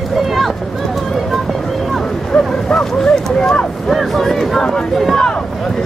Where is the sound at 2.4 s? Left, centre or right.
Centre.